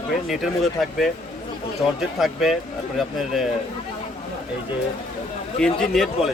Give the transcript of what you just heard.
নেটের মধ্যে থাকবে, জর্জেট থাকবে, তারপরে আপনার এই যে গেঞ্জি নেট বলে।